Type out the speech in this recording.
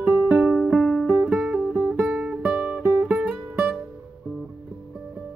(no speech)